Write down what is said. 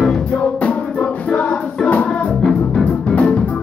Your booty from side to side.